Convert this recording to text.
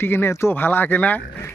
কেনে এত ভালা কেনা।